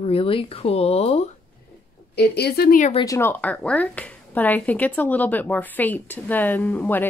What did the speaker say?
Really cool. It is in the original artwork, but I think it's a little bit more faint than what